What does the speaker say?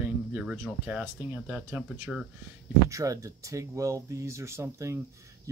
The original casting at that temperature. If you tried to TIG weld these or something,